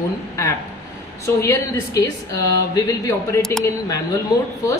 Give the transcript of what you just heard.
App. So here in this case, we will be operating in manual mode first.